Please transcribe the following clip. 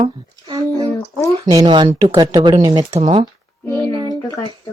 నేను అంటు కట్టబడు నిమిత్తము.